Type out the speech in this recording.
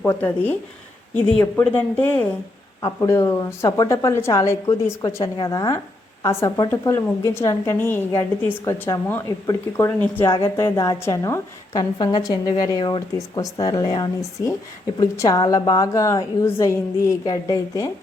పోతుంది. ఇది ఎప్పుడుదంటే అప్పుడు సపోటా పళ్ళు చాలా ఎక్కువ తీసుకొచ్చాను కదా, ఆ సపోటా పళ్ళు ముగ్గించడానికని ఈ గడ్డి తీసుకొచ్చాము. ఇప్పటికి కూడా నేను జాగ్రత్తగా దాచాను, కన్ఫర్మ్గా చందు గారు ఏవో ఒకటి తీసుకొస్తారులే అనేసి. ఇప్పుడు చాలా బాగా యూజ్ అయ్యింది ఈ గడ్డి అయితే.